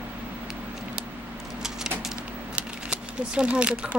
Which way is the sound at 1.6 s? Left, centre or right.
Centre.